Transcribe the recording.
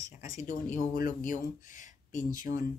Kasi doon ihuhulog yung pensyon.